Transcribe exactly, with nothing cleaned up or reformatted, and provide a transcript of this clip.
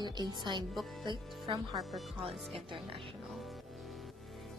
A signed bookplate from HarperCollins International.